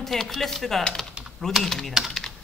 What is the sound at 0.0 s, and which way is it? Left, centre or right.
A man's voice, centre.